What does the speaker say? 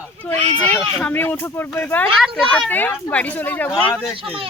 তো এই যে আমি উঠে পড়বো এবার টোটোতে, বাড়ি চলে যাবো।